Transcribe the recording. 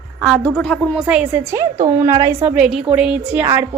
আর দুটো ঠাকুরমশাই এসেছে, তো ওনারাই সব রেডি করে নিচ্ছে। আর